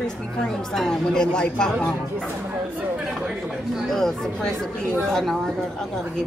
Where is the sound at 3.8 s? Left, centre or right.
Centre.